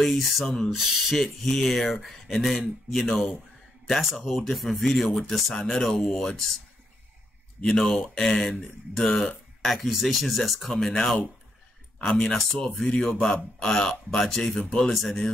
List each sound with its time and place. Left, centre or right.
0.0 s speech: centre
5.9 s speech: left
7.6 s speech: centre